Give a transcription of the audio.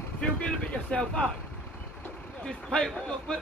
Feel good about yourself, eh? Just pay.